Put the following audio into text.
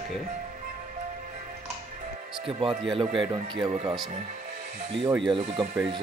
Okay. इसके बाद yellow को ऐड ऑन किया वकास ने। ब्लू और येलो को कंपैरिजन।